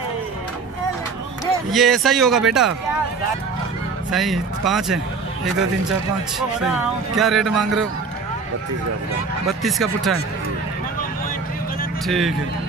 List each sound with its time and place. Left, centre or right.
1.4 s speech: centre
4.1 s speech: centre
6.6 s speech: centre
9.5 s speech: centre
12.1 s speech: centre